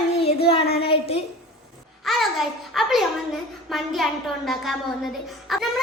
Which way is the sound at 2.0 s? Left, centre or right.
Centre.